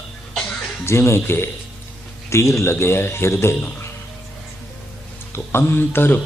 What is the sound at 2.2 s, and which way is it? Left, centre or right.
Speech, left.